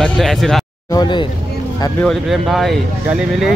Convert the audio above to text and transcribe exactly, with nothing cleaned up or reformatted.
तो ऐसे होली, हैप्पी होली प्रेम भाई, गली मिली।